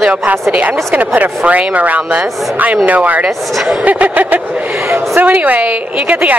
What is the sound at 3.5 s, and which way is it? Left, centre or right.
Speech, centre.